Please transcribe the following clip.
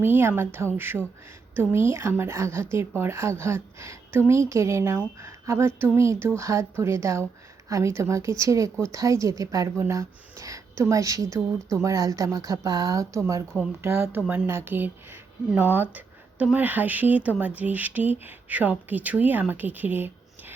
তুমিই আমার ধ্বংস, তুমিই আমার আঘাতের পর আঘাত, তুমিই কেড়ে নাও, আবার তুমি দু হাত ভরে দাও। আমি তোমাকে ছেড়ে কোথায় যেতে পারবো না। তোমার সিঁদুর, তোমার আলতামাখা পা, তোমার ঘোমটা, তোমার নাকের নথ, তোমার হাসি, তোমার দৃষ্টি, সব কিছুই আমাকে ঘিরে।